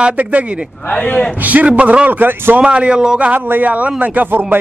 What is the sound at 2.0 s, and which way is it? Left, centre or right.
Speech, right.